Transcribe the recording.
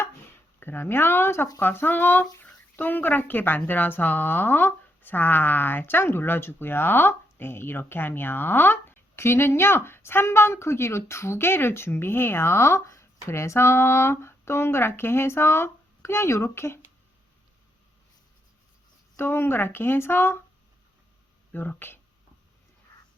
그러면 섞어서 동그랗게 만들어서 살짝 눌러주고요. 네, 이렇게 하면 귀는요, 3번 크기로 두 개를 준비해요. 그래서 동그랗게 해서 그냥 요렇게 동그랗게 해서 요렇게.